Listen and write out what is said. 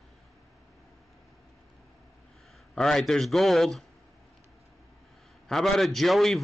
All right, there's gold. How about a Joey